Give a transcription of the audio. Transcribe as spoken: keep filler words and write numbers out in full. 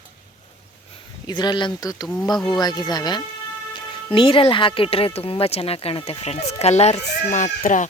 ಇದರಲ್ಲಂತೂ ತುಂಬ ಹೂವಾಗಿದ್ದಾವೆ. ನೀರಲ್ಲಿ ಹಾಕಿಟ್ರೆ ತುಂಬ ಚೆನ್ನಾಗಿ ಕಾಣುತ್ತೆ ಫ್ರೆಂಡ್ಸ್. ಕಲರ್ಸ್ ಮಾತ್ರ.